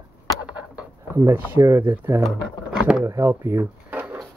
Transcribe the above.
I'll make sure that try to help you.